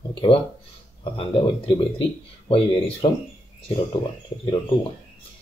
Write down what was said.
ஓகேவா? அதான் அந்த y3 by 3, y varies from 0 to 1. So 0 to 1.